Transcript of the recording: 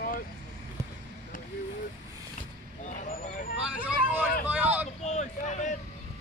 Play on, boys.